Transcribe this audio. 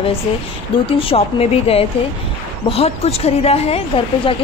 वैसे 2-3 शॉप में भी गए थे, बहुत कुछ खरीदा है। घर पे जाके।